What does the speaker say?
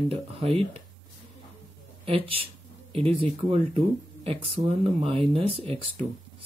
Height h, it is equal to x1 minus x2.